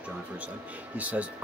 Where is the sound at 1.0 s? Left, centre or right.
Right.